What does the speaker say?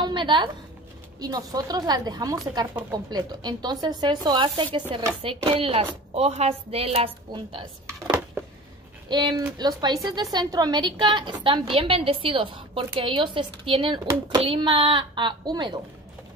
Humedad y nosotros las dejamos secar por completo. Entonces eso hace que se resequen las hojas de las puntas. Los países de Centroamérica están bien bendecidos porque ellos tienen un clima húmedo.